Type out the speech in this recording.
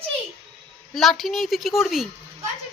লাঠি নিয়ে তুই কি করবি?